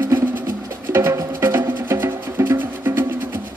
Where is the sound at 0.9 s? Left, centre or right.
Right.